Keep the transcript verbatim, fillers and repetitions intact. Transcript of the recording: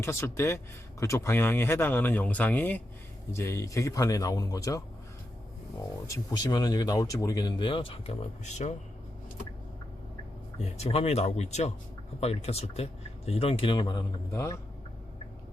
켰을 때 그쪽 방향에 해당하는 영상이 이제 이 계기판에 나오는 거죠. 뭐 지금 보시면은 여기 나올지 모르겠는데요. 잠깐만 보시죠. 예, 지금 화면이 나오고 있죠. 깜빡이를 켰을 때 이런 기능을 말하는 겁니다.